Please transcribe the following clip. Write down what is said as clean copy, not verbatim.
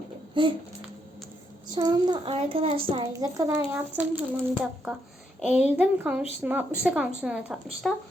Şu anda arkadaşlar 100'e kadar yaptım. Tamam, bir dakika. 50'de mi kalmıştım? 60'ta kalmıştım. Evet, 60'ta.